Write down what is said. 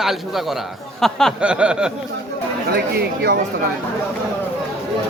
আল সোজা করা। তাহলে কি কি অবস্থা তাহলে?